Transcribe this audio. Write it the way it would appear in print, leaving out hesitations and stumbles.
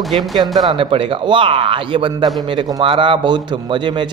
Game के अंदर आना पड़ेगा। वाह, ये बंदा भी मेरे को मारा, बहुत मजे में।